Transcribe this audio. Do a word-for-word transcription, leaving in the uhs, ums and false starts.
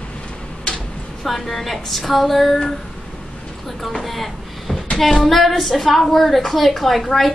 Find our next color, click on that. Now you'll notice if I were to click like right